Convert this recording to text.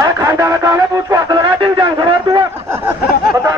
खानदान का है, पूछो हाथ लगा दी जान से मार दूंगा। बता।